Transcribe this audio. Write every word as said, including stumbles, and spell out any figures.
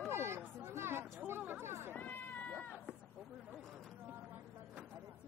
Total opposite. Yes, over and over.